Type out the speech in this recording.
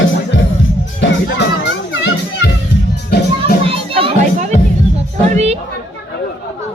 ভয় পাবি তুই, এগুলো ধরতে পারবি?